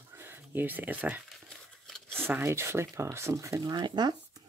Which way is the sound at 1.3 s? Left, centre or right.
Centre.